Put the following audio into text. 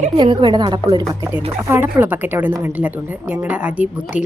ഞങ്ങൾക്ക് വേണ്ടത് അടപ്പുള്ള ഒരു ബക്കറ്റായിരുന്നു. അപ്പോൾ അടപ്പുള്ള ബക്കറ്റ് അവിടെ ഒന്നും കണ്ടില്ലാത്തതുകൊണ്ട് ഞങ്ങളുടെ അതിബുദ്ധിയിൽ.